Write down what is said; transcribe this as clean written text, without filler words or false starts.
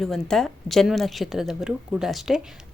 ಇರುವಂಥ ಜನ್ಮ ನಕ್ಷತ್ರದವರು ಕೂಡ ಅಷ್ಟೇ.